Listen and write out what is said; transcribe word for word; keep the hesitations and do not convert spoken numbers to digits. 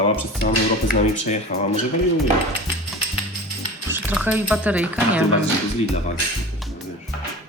Przez całą Europę z nami przejechała, może wariuje. Już trochę i bateryjka, nie wiem. Tym Bardziej, że to z Lidla waga. No wiesz.